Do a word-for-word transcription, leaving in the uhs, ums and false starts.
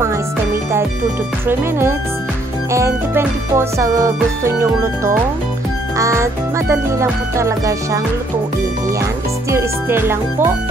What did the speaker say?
Mga estimated two to three minutes. And depende po sa gusto nyong lutong. At madali lang po talaga siyang lutuin. Ayan, stir-stir lang po.